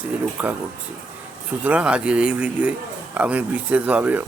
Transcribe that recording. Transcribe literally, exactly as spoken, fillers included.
থেকে রক্ষা করছে। সুতরাং আজকের এই ভিডিওয়ে আমি বিশেষভাবে।